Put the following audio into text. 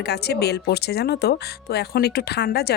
গাছে বেল পড়ছে জানো তো। তো এখন একটু ঠান্ডা।